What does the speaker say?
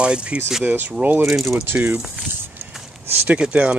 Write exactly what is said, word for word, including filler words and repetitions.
Wide piece of this, roll it into a tube, stick it down.